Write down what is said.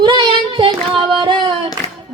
शिवरायांचं नावर.